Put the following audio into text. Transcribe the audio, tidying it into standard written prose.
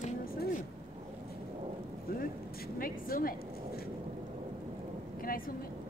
See? Make zoom it. Can I zoom it?